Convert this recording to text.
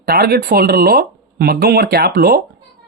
Target ఫోల్డర్లో మగ్గం work యాప్లో.